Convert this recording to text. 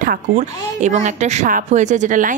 ঠাকুর এবং একটা সাপ হয়েছে যেটা লাইন।